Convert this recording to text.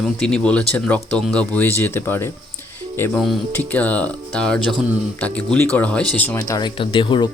এবং তিনি বলেছেন রক্তগঙ্গা বয়ে যেতে পারে। এবং ঠিক তার যখন তাকে গুলি করা হয় সে সময় তার একটা দেহ।